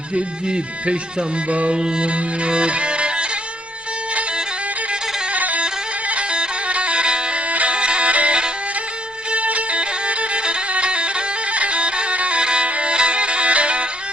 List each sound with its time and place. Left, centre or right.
0.1 s speech: right
1.5 s music: right
1.7 s music: right
5.3 s music: right
6.7 s music: right
7.5 s music: right
7.8 s music: right
8.1 s music: right
12.4 s music: right
12.6 s music: right
12.9 s music: right